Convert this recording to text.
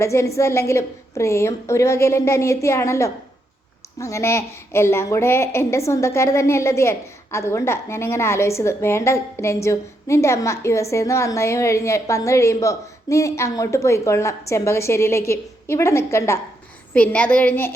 ജനിച്ചതല്ലെങ്കിലും പ്രിയയും ഒരു വകയിൽ എന്റെ അനിയത്തിയാണല്ലോ. അങ്ങനെ എല്ലാം കൂടെ എന്റെ സ്വന്തക്കാർ തന്നെയല്ലേ ധ്യാൻ. അതുകൊണ്ടാണ് ഞാനിങ്ങനെ ആലോചിച്ചത്. വേണ്ട രഞ്ജു, നിന്റെ അമ്മ USA വന്നു കഴിയുമ്പോൾ നീ അങ്ങോട്ട് പോയിക്കൊള്ളണം ചെമ്പകശ്ശേരിയിലേക്ക്, ഇവിടെ നിൽക്കണ്ട. പിന്നെ അത് കഴിഞ്ഞ്.